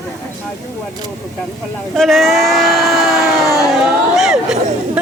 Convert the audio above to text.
อายุ วัณโณ สุขัง พลัง เด้อ